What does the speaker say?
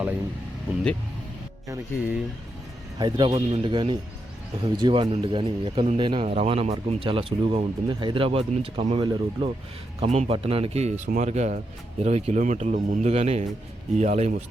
ఆలయం ఉంది. దానికి హైదరాబాద్ నుండి కానీ విజయవాడ నుండి కానీ ఎక్కడి నుండైనా రవాణా మార్గం చాలా సులువుగా ఉంటుంది. హైదరాబాద్ నుంచి ఖమ్మం వెళ్ళే రూట్లో ఖమ్మం పట్టణానికి సుమారుగా 20 కిలోమీటర్లు ముందుగానే ఈ ఆలయం వస్తుంది.